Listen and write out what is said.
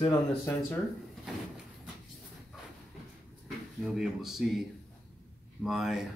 Sit on the sensor. You'll be able to see my